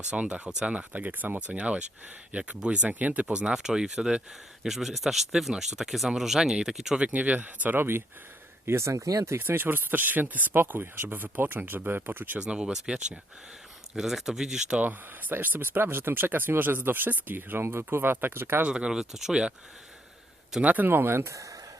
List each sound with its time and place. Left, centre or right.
0.1 s speech: right
3.4 s speech: centre
7.1 s speech: right
7.8 s speech: right
8.6 s speech: right
9.4 s speech: right
12.4 s speech: centre
14.8 s speech: right
18.7 s speech: centre
18.9 s speech: centre
19.3 s speech: centre
20.6 s speech: right
21.3 s speech: right